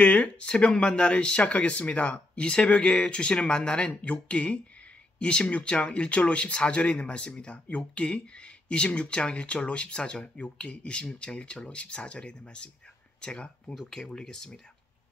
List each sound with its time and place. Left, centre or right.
0.0 s speech: left